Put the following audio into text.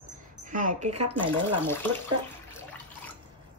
Hai cái khách này nữa là 1 lít đó.